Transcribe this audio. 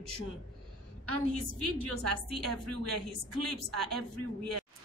June. And his videos are still everywhere. His clips are everywhere.